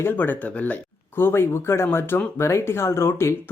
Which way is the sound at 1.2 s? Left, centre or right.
Left.